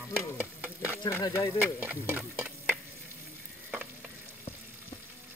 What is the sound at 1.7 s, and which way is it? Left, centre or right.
Speech, right.